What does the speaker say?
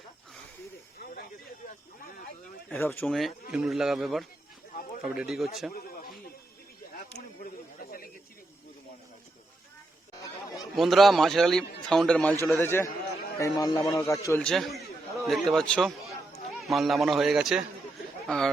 এসব চোঙে ইউনিট লাগা ব্যাপার, সব রেডি করছে। বন্ধুরা, মাছের সাউন্ডের মাল চলে এসেছে, এই মাল নামানোর কাজ চলছে, দেখতে পাচ্ছ মাল নামানো হয়ে গেছে। আর।